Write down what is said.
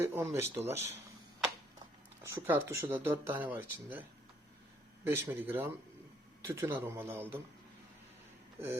15 dolar. Şu kartuşu da 4 tane var içinde. 5 miligram tütün aromalı aldım.